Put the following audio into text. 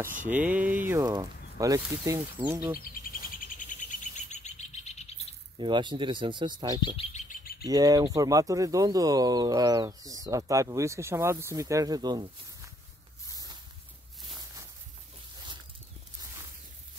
Cheio! Olha aqui, tem no fundo. Eu acho interessante essas taipas. E é um formato redondo a taipa, por isso que é chamado cemitério redondo.